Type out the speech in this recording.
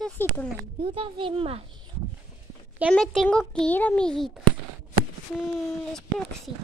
Necesito una ayuda de Mario. Ya me tengo que ir, amiguitos. Espero que sí.